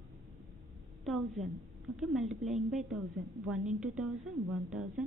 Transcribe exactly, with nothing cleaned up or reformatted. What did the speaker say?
thousand. Okay, multiplying by thousand. one into thousand, one thousand.